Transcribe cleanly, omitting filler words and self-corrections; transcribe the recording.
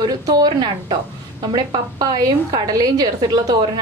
ഒരു തോരനാണ് കേട്ടോ. നമ്മുടെ പപ്പായയും കടലയും ചേർത്തിട്ടുള്ള തോരനാണ്.